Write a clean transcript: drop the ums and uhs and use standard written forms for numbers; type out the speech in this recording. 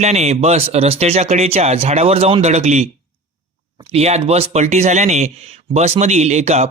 बस रस्त्याच्या कडेच्या झाडावर जाऊन धडकली. यात बस पलटी झाल्याने बसमधील एका